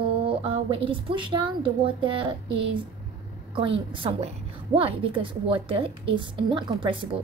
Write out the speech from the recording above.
When it is pushed down, the water is going somewhere. Why? Because water is not compressible.